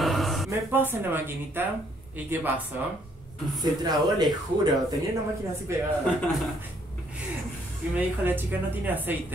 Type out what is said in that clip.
Me pasan la maquinita y ¿qué pasó? Se trabó, le juro. Tenía una máquina así pegada. Y me dijo la chica, no tiene aceite.